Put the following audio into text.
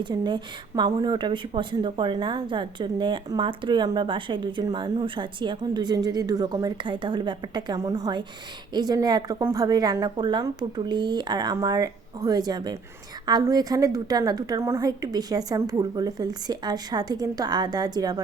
এই জন্যে মামুনি ওটা বেশি পছন্দ করে না, যার জন্যে মাত্রই আমরা বাসায় দুজন মানুষ আছি, এখন দুজন যদি দু রকমের খাই তাহলে ব্যাপারটা কেমন হয়। এই জন্যে একরকমভাবেই রান্না করলাম, পুটুলি আর আমার হয়ে যাবে। আলু এখানে দুটা না, দুটার মনে হয় একটু বেশি আছে, আমি ভুল বলে ফেলছি। আর সাথে কিন্তু আদা জিরা।